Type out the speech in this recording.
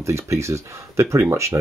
These pieces, they pretty much know.